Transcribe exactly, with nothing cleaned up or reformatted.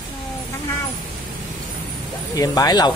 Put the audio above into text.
Tháng hai. Yên Bái, Lào.